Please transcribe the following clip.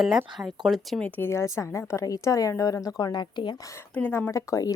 എല്ലാം high quality materials ആണ്. അപ്പോൾ റേറ്റ് അറിയേണ്ടവരൊന്ന് കോൺടാക്ട് ചെയ്യാം. പിന്നെ നമ്മുടെ കയ്യിൽ.